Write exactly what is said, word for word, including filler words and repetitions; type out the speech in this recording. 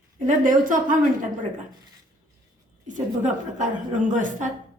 याला देवचाफा म्हणतात बरं का. याच्यात बघा प्रकार, रंग असतात.